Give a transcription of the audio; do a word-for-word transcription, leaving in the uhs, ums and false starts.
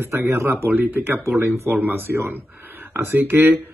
Esta guerra política por la información. Así que